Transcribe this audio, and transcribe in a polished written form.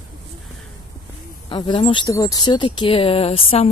Потому что вот все-таки сам